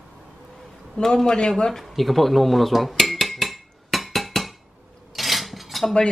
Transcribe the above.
Normal yogurt. You can put normal as well. Somebody.